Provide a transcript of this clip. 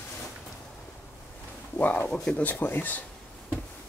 Wow, look at this place.